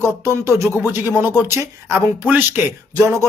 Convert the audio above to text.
অত্যন্ত যুগোপযোগী মনে করছি এবং পুলিশকে জনগণ।